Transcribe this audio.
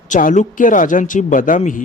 चालुक्य राजांची बदामी.